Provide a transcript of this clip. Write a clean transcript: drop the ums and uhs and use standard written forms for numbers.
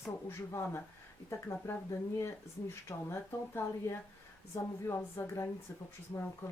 Są używane i tak naprawdę nie zniszczone. Tą talię zamówiłam z zagranicy poprzez moją